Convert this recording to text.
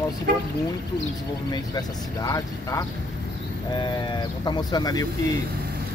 Auxiliou muito no desenvolvimento dessa cidade, tá? Vou estar mostrando ali o que